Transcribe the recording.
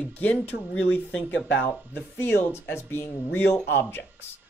Begin to really think about the fields as being real objects.